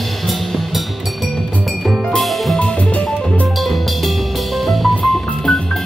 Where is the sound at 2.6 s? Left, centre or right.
Centre.